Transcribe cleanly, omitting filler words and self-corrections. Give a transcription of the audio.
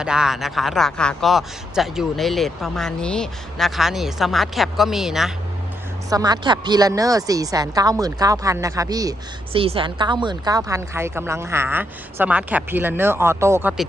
ดานะคะ ราคาก็จะอยู่ใน rate ประมาณนี้นะคะนี่ Smart Cab ก็มีนะ Smart Cab Prerunner 499,000 นะคะพี่ 499,000 ใครกำลังหา Smart Cab Prerunner ออโต้ก็ติด